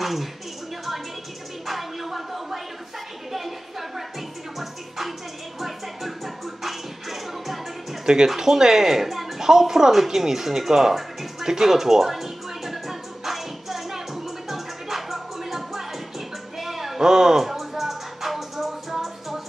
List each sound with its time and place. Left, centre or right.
0.0 s speech: centre
1.7 s a sound: centre
4.6 s music: centre
8.0 s music: right
8.4 s speech: centre
10.7 s music: centre
16.5 s a sound: centre
17.1 s speech: centre
17.5 s music: centre